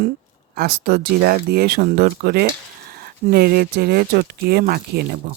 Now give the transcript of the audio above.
আস্ত জিরা দিয়ে সুন্দর করে নেড়ে চেড়ে চটকিয়ে মাখিয়ে নেব।